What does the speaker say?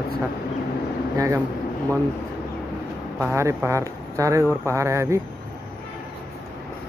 अच्छा यहाँ का मन पहाड़ है, पहाड़ चारों ओर पहाड़ है अभी।